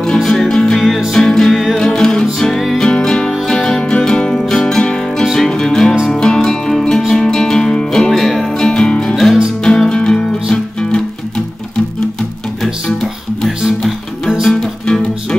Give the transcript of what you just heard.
Sind wir sind hier und singen Blues, sing den Nessenbach Blues. Oh yeah, Nessenbach Blues. Nesbach, Nesbach, Nesbach Blues.